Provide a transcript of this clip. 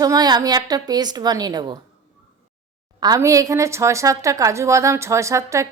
সময় আমি একটা পেস্ট বানিয়ে নেব। আমি এখানে 6-7টা কাজু বাদাম, 6-7টা।